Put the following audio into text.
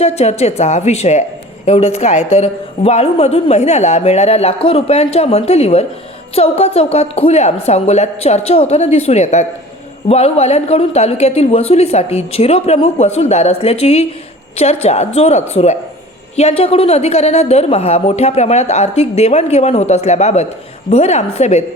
चर्चेचा विषय आहे. एवढंच काय तर वाळूमधून महिन्याला मिळणाऱ्या लाखो रुपयांच्या मंथलीवर चौका चौकात खुलेआम सांगोल्यात चर्चा होताना दिसून येतात. वाळूवाल्यांकडून तालुक्यातील वसुलीसाठी झिरो प्रमुख वसूलदार असल्याचीही चर्चा जोरात सुरू आहे. यांच्याकडून अधिकाऱ्यांना दरमहा मोठ्या प्रमाणात आर्थिक देवाणघेवाण होत असल्याबाबत भर आमसभेत.